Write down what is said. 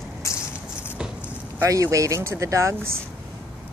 Are you waving to the dogs?